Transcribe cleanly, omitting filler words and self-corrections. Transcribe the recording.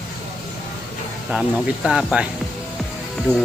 ตามน้องพิต้าไป ดู